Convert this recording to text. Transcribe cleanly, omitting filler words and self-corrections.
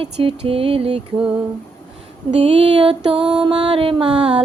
চিঠি লিখো, দিও তোমার মালা।